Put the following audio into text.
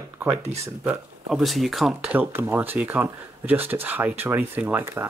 Quite decent, but obviously you can't tilt the monitor, you can't adjust its height or anything like that.